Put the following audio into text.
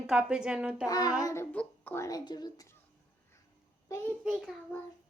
কাঁপে যেন তার। আর বুক করে রুদ্র পেয়েছে খাবার।